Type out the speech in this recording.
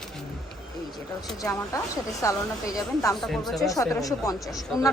এই যেটা হচ্ছে জামাটা, সাথে সালোয়ার পেয়ে যাবেন। দামটা পড়বে হচ্ছে 1750।